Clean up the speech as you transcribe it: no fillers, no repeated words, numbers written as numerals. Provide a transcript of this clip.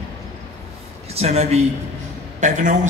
Chceme být pevnou.